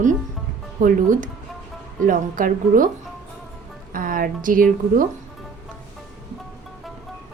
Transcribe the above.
হলুদ, লঙ্কার গুঁড়ো আর জিরের গুঁড়ো।